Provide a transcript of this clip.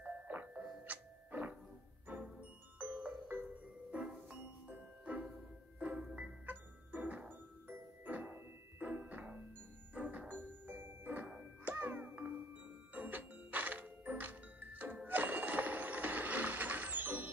(no speech)